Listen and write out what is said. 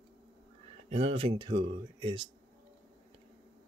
Another thing too is.